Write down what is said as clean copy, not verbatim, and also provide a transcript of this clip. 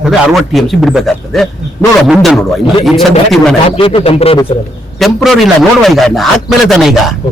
60 TMC ಬಿಡ್ಬೇಕಾಗ್ತದೆ. ನೋಡುವ, ಮುಂದೆ ನೋಡುವ. ಇನ್ನು ಈಗ ಸದ್ಯ ತೀರ್ಮಾನ ಇಲ್ಲ. ಟೆಂಪರರಿ ಸರ್ ಅದು. ಟೆಂಪ್ರರಿ ಇಲ್ಲ, ನೋಡುವ ಈಗ ಇನ್ನು ಹಾಕ್ಮೇಲೆ ತಾನೇ ಈಗ.